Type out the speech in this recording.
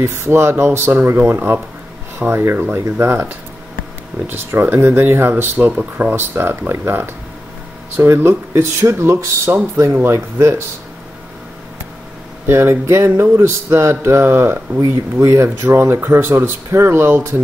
Flat, and all of a sudden we're going up higher like that. Let me just draw it. And then you have a slope across that like that. So it should look something like this. And again, notice that we have drawn the curve so it's parallel to